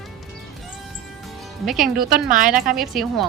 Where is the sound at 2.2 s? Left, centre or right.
Right.